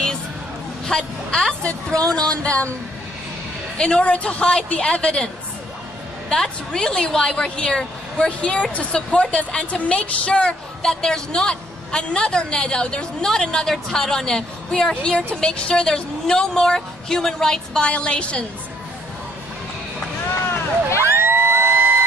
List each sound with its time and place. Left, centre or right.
0.8 s a woman's voice: centre
3.7 s a woman's voice: centre
21.0 s a sound: right